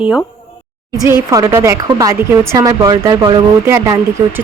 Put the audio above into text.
এই যে এই ফটোটা দেখো, বাঁদিকে হচ্ছে আমার বড়দার বড় বৌদি আর ডান দিকে হচ্ছে।